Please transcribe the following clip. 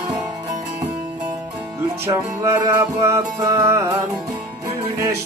Gür çamlara batan güneş.